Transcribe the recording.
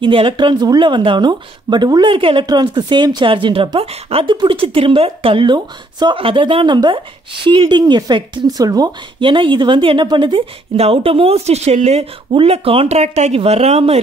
இந்த எலக்ட்ரான்ஸ் உள்ளே வந்தாலும் பட் உள்ளே இருக்க எலக்ட்ரான்ஸ்க்கு சேம் சார்ஜுன்றப்ப அது பிடிச்சி திரும்ப தள்ளும். ஸோ அதை தான் நம்ம ஷீல்டிங் எஃபெக்ட்னு சொல்லுவோம். ஏன்னா இது வந்து என்ன பண்ணுது, இந்த அவுட்டர்மோஸ்ட் ஷெல்லு உள்ளே கான்ட்ராக்ட் ஆகி வராமல்.